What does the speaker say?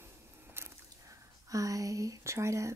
I try to